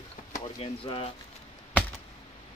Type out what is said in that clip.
Organza.